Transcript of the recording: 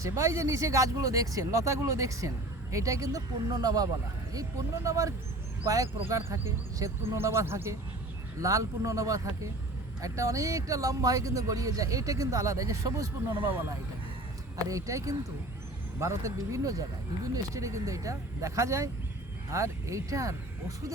বা এই যে নিচে গাছগুলো দেখছেন, লতাগুলো দেখছেন, এটা কিন্তু পুনর্নবা বলা হয়। এই পুনর্নবার কয়েক প্রকার থাকে, শ্বেত পুনর্নবা থাকে, লাল পুনর্নবা থাকে, একটা অনেকটা লম্বা হয়ে কিন্তু গড়িয়ে যায়, এটা কিন্তু আলাদা, এই যে সবুজ পুনর্নবা বলা হয় এটাকে। আর এটাই কিন্তু ভারতের বিভিন্ন জায়গায়, বিভিন্ন স্টেটে কিন্তু এটা দেখা যায়। আর এইটার ওষুধ।